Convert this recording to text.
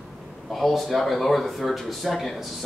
A whole step. I lower the third to a second, it's a